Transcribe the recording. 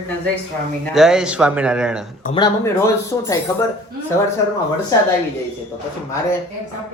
જય સ્વામિનારાયણ. જય સ્વામિનારાયણ. હમણાં મમ્મી રોજ શું થાય ખબર? સવાર સવારમાં વરસાદ આવી જાય છે, તો પછી મારે.